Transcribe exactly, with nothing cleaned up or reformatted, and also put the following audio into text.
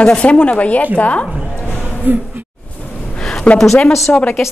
Agafem una baieta, la posem a sobre aquesta.